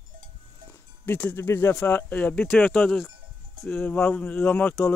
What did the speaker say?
Bir defa bir traktör römork dolu.